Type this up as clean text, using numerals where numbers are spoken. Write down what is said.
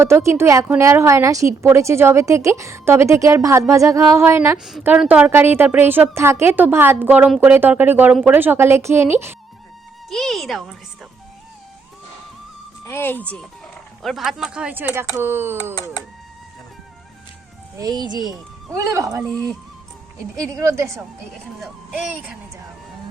হতো, কিন্তু এখন আর হয় না। শীত পড়েছে যবে থেকে তবে থেকে আর ভাত ভাজা খাওয়া হয় না, কারণ তরকারি তারপরে এইসব থাকে, তো ভাত গরম করে তরকারি গরম করে সকালে খেয়ে নিই। কি দাও আমার কাছে দাও। এই যে ওর ভাত মাখা হয়েছে, ওই দেখো, এই যে ওরে বাবালে, এইদিকে রোদ এসো, এখানে যাও, এইখানে যাও।